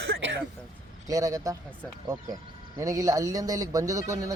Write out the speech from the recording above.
Clear ಆಗತ್ತಾ? Sir. Okay, ನಿನಗಿಲ್ಲ ಅಲ್ಲಿಂದ ಇಲ್ಲಿಗೆ ಬಂದಿದ್ದಕ್ಕೂ ನಿನಗೆ.